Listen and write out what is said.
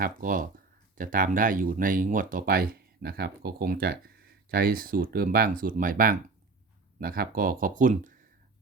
ครับก็จะตามได้อยู่ในงวดต่อไปนะครับ ก็คงจะใช้สูตรเดิมบ้างสูตรใหม่บ้าง นะครับ ก็ขอบคุณ